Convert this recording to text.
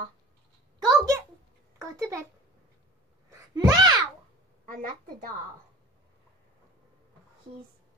Go to bed. Now! I'm not the doll. She's